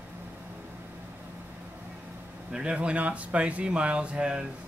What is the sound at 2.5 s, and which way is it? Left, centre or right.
Speech, centre.